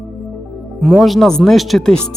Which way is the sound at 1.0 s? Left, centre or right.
Centre.